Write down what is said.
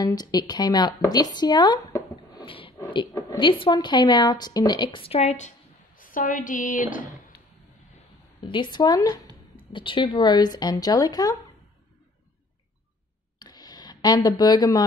And it came out this year. This one came out in the Extrait. So did this one, the Tuberose Angelica, and the Bergamot.